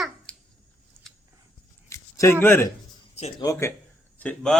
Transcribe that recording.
சரி, இங்கே வேறு. சரி, ஓகே, சரி, பாய்.